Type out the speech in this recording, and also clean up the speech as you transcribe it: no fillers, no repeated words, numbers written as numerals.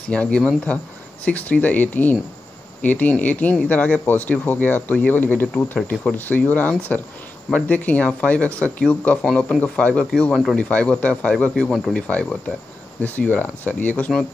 यहाँ गिवन था 6 3 18 18 18 इधर आगे पॉजिटिव हो गया, तो ये वाली value 234, this is your answer. But देखिए यहाँ 5x का क्यूब का फॉर्मूला ओपन का 5 का क्यूब 125 होता है, 5 का क्यूब 125 होता है। This is your answer. ये क्वेश्चन।